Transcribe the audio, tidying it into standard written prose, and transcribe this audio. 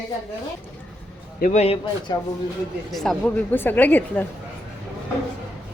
हे पण साबू बिबू ते सगळं. साबू बिबू सगळं घेतलं.